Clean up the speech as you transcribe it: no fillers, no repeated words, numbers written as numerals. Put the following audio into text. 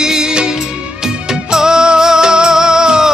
ও।